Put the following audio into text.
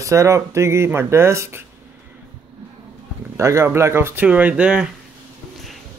Setup thingy, my desk. I got Black Ops 2 right there.